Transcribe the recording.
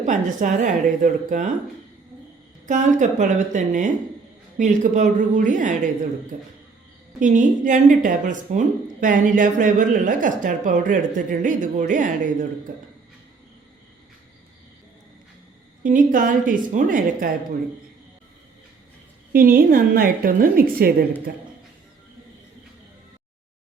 പഞ്ചസാര ആഡ് ചെയ്ത് കൊടുക്കുക. 1/4 കപ്പ് അളവ് തന്നെ മിൽക്ക് പൗഡർ കൂടി ആഡ് ചെയ്ത് കൊടുക്കുക. ഇനി 2 table spoon vanilla ഫ്ലേവറിലുള്ള custard powder എടുത്തിട്ടുണ്ട്. ഇതുകൂടി ആഡ് ചെയ്ത് കൊടുക്കുക. ഇനി 1/4 ടീസ്പൂൺ ഏലക്കായപ്പൊടി. ഇനി നന്നായിട്ടൊന്ന് മിക്സ് ചെയ്തെടുക്കുക.